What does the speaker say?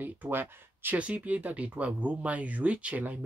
အတွက် Chelsea ပရိသတ်တွေအတွက် Roman ရွေးချယ်လိုက်